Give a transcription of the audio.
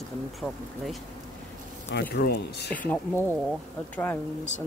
Them probably. Are drones. If not more, are drones.